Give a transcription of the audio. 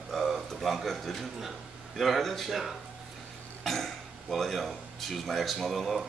DeBlanca, did you? No. You never heard that shit? No. Well, you know, she was my ex-mother-in-law.